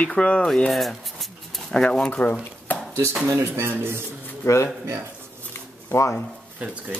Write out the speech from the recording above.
Crow, yeah. I got one crow. Disc Commander's banned, dude. Really? Yeah. Why? Because it's good.